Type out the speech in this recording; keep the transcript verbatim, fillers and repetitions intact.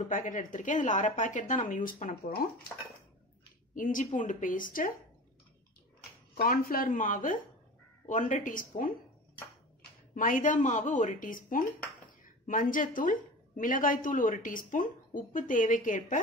ஒரு பேக்கெட் எடுத்திருக்கேன். இதில் அரை பேக்கெட் தான் நம்ம யூஸ் பண்ண போகிறோம். இஞ்சி பூண்டு பேஸ்ட்டு, கார்ன்ஃப்ளவர் மாவு ஒன்றரை டீஸ்பூன், மைதா மாவு ஒரு டீஸ்பூன், மஞ்சத்தூள், மிளகாய்த்தூள் ஒரு டீஸ்பூன், உப்பு தேவைக்கேற்ப.